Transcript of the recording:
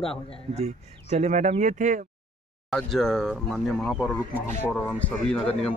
पूरा हो जाएगा। जी चलिए मैडम, ये थे आज माननीय महापौर और उप महापौर और हम सभी नगर निगम।